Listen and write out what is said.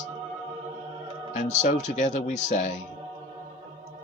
And so together we say,